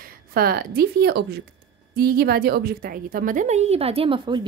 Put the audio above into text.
فدي فيها object، دي يجي بعديها object عادي. طب ما دام يجي بعديها مفعول.